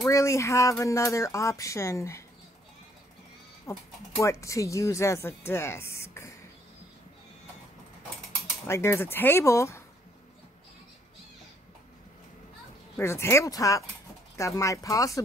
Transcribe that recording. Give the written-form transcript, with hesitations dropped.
Really have another option of what to use as a desk. Like, there's a table. There's a tabletop that might possibly